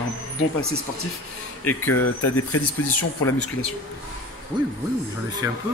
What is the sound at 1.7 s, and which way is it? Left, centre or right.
Speech, left.